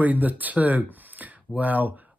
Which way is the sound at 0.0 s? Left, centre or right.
Right.